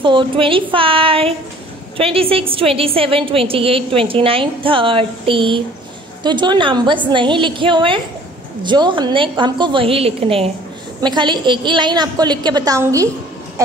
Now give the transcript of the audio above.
4, 25, 26, 27, 28, 29, 30। तो जो नंबर्स नहीं लिखे हुए हैं, जो हमको वही लिखने हैं। मैं खाली एक ही लाइन आपको लिख के बताऊंगी।